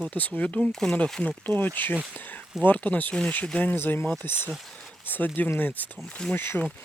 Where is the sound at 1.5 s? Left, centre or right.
Left.